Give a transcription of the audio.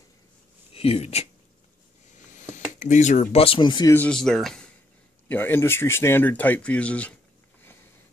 Huge. These are Bussmann fuses. They're, you know, industry standard type fuses.